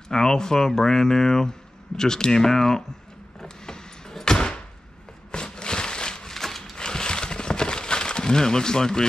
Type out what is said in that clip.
Alpha, brand new, just came out. Yeah, it looks like we